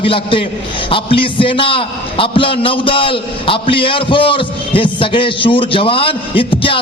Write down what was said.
लागते. आपली सेना, आपलं नौदल, आपली एअरफोर्स, हे सगळे शूर जवान इतक्या.